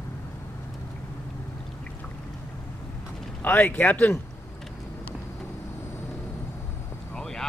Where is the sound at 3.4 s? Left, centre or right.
Left.